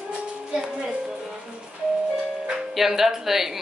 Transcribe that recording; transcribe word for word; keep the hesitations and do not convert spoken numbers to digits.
I-am dat la